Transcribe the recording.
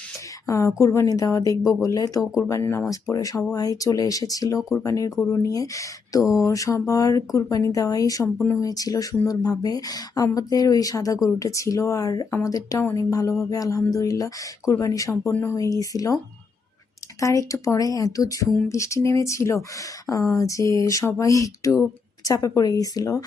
কুরবানি দেওয়া দেখবো বলে। তো কুরবানি নামাজ পড়ে সবাই চলে এসেছিল কুরবানির গরু নিয়ে। তো সবার কুরবানি দেওয়াই সম্পূর্ণ হয়েছিল সুন্দরভাবে। আমাদের ওই সাদা গরুটা ছিল, আর আমাদেরটাও অনেক ভালোভাবে আলহামদুলিল্লাহ কুরবানি সম্পন্ন হয়ে গেছিল। তার একটু পরে এত ঝুম বৃষ্টি নেমেছিল যে সবাই একটু চাপে পড়ে গেছিল।